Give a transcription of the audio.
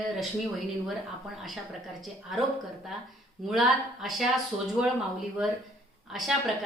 रश्मी वहिनींवर आपण अशा प्रकारचे आरोप करता. मुळात अशा सोज्वळ माऊलीवर अशा प्रकार.